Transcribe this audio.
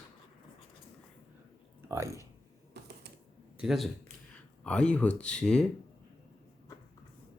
I? ঠিক আছে, I হচ্ছে।